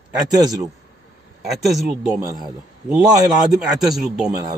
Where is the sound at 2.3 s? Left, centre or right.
Centre.